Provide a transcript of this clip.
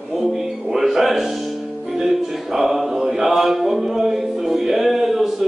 Mówi: łżesz, gdy czytano, jak w Ogrójcu Jezus.